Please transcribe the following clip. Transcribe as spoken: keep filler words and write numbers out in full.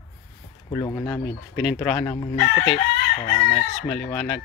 Kulungan namin. Pininturahan namin ng puti para mas maliwanag.